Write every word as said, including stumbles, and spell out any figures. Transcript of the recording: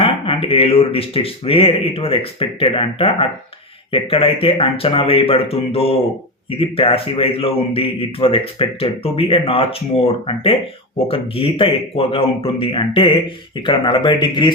And Eluru districts where it was expected అంట ఎక్కడైతే అంచనా వేయబడుతుందో. ఇది ప్యాసివైజ్లో ఉంది. It was expected to be a notch more అంటే ఒక గీత ఎక్కువగా ఉంటుంది. అంటే ఇక్కడ నలభై డిగ్రీ.